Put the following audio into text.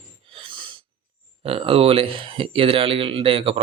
അതുപോലെ എതിരാളികളുടെയൊക്കെ.